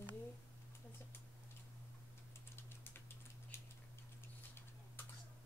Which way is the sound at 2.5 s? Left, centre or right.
Left.